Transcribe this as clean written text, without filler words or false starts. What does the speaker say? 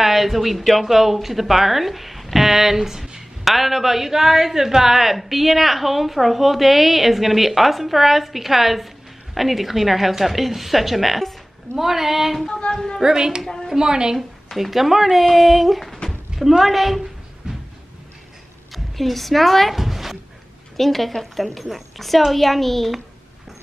So we don't go to the barn, and I don't know about you guys, but being at home for a whole day is gonna be awesome for us because I need to clean our house up. It's such a mess. Good morning. Ruby. Good morning. Say good morning. Good morning. Can you smell it? I think I cooked them too much. So yummy.